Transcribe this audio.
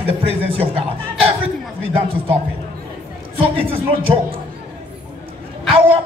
The presidency of Ghana. Everything must be done to stop it. So it is no joke. Our